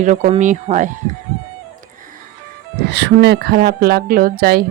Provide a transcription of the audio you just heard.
এরকমই হয়। শুনে খারাপ লাগলো, যাই।